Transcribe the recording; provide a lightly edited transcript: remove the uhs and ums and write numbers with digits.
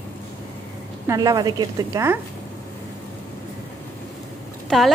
நல்லா வதக்கி எடுத்துக்கிட்டேன். தலை.